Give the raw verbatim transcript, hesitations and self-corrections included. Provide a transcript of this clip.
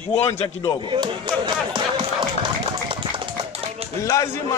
Kuonja kidogo. Lazima.